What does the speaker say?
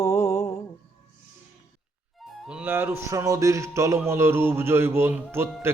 খুলনা রূপসা নদীর টলমল রূপ জৈবন প্রত্যেক।